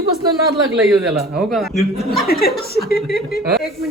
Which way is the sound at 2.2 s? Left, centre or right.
Left.